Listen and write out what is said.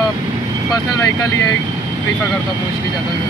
Personal vehicle ही prefer करता हूँ mostly ज़्यादा।